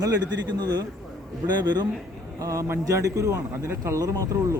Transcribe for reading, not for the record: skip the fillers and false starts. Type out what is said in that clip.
ഞങ്ങൾ എടുത്തിരിക്കുന്നത് ഇവിടെ വെറും മഞ്ചാടിക്കുരുവാണ്. അതിന്റെ കളർ മാത്രമേ ഉള്ളൂ.